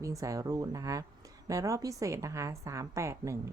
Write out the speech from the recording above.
วิ่งสายรูดนะคะ ในรอบพิเศษนะคะ 381